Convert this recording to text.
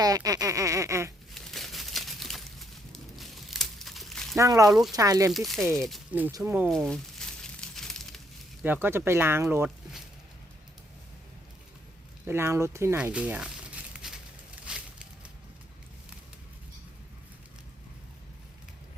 แอะแอะแอะแอะแอะ นั่งรอลูกชายเรียนพิเศษ1 ชั่วโมง เดี๋ยวก็จะไปล้างรถ ไปล้างรถที่ไหนดีอ่ะ